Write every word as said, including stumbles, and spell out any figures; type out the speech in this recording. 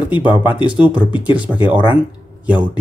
Ngerti bahwa Matius itu berpikir sebagai orang Yahudi.